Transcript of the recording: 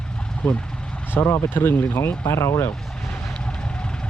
คุณสรอไปทะลึงเรื่องของปลาเราแล้ว